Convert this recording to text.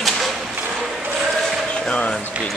Sean's getting.